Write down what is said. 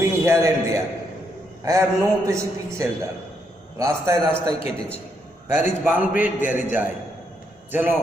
Here and there. I have no specific shelter. রাস্তায় রাস্তায় কেটেছি। Where is burnt bread, there is I. যেন।